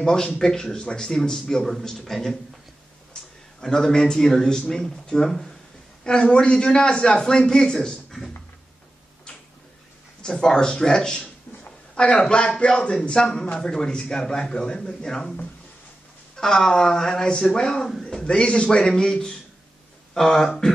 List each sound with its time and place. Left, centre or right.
0.0 s a man's voice: centre
3.1 s a sound: centre
3.6 s a man's voice: centre
10.2 s a man's voice: centre
16.3 s a man's voice: centre